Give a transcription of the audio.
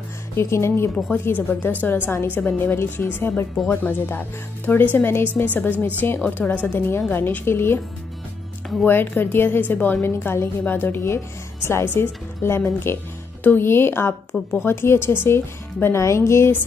यकीनन ये बहुत ही ज़बरदस्त और आसानी से बनने वाली चीज़ है, बट बहुत मज़ेदार। थोड़े से मैंने इसमें सब्ज़ मिर्चें और थोड़ा सा धनिया गार्निश के लिए वो ऐड कर दिया था इसे बाउल में निकालने के बाद, और ये स्लाइसेस लेमन के। तो ये आप बहुत ही अच्छे से बनाएंगे।